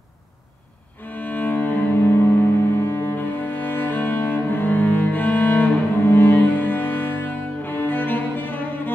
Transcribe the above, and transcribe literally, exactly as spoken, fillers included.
(no speech)